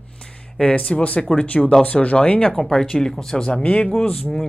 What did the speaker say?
Se você curtiu, dá o seu joinha, compartilhe com seus amigos.